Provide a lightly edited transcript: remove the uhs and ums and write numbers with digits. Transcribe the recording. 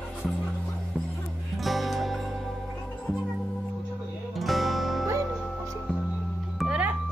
Bueno, así. Ahora.